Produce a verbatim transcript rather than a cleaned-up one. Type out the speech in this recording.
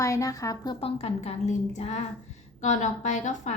ไว้นะคะ เพื่อป้องกันการลืมจ้า ก่อนออกไปก็ฝาก